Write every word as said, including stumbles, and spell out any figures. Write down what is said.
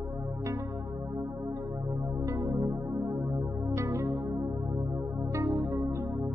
(no speech)